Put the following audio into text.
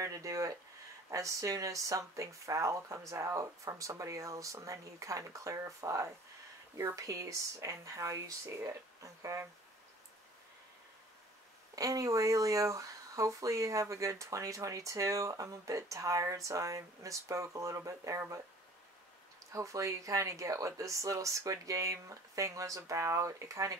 To do it as soon as something foul comes out from somebody else, and then you kind of clarify your piece and how you see it, okay? Anyway, Leo, hopefully you have a good 2022. I'm a bit tired, so I misspoke a little bit there, but hopefully you kind of get what this little Squid Game thing was about. It kind of